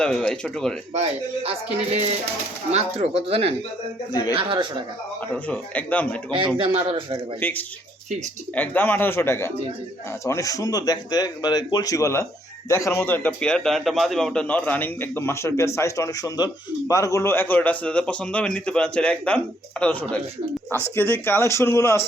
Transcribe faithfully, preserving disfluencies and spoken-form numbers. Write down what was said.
যাবে ভাই ছোট করে? ভাই, আজকে নিলে মাত্র কত জানেন? জি ভাই। আঠারোশো টাকা। আঠারোশো একদম, একটু কম? একদম আঠারোশো টাকা ভাই। ফিক্সড? ফিক্সড। একদম আঠারোশো টাকা। জি জি। আচ্ছা, অনেক সুন্দর দেখতে, একবারে কলসি গলা, দেখার মতো একটা পেয়ার। ডানাটা মাদি, বামাটা নর, রানিং একদম মাস্টার পেয়ার। সাইজটা অনেক সুন্দর, বারগুলো অ্যাকুরেট আছে। যাদের পছন্দ হবে নিতে পারেন চাইলে, একদম আঠারোশো টাকা। আজকে যে কালেকশনগুলো আছে।